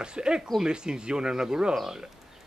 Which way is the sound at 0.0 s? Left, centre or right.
Right.